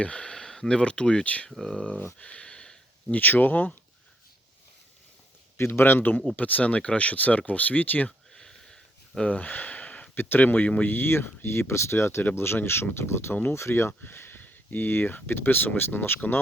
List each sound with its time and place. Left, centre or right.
0.0 s speech: left
0.3 s speech: centre; by 1.5 s left
1.5 s speech: centre
1.7 s speech: left
2.1 s a sound: left
3.1 s speech: left
5.5 s speech: left
8.3 s a sound: centre
9.2 s a sound: left
10.2 s speech: left
10.8 s speech: left
11.7 s speech: left
14.0 s speech: left